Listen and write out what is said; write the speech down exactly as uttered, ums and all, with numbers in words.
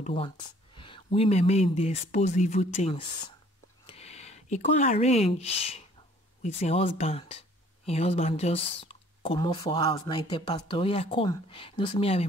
Want. Women may dey expose evil things. He come arrange with him husband. Him husband just comot for house. Na he tell pastor, "Oya come. You know say me I be